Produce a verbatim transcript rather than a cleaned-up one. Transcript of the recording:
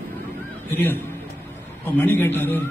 தெரியாது. இப்போ மணி கேட்டாரு.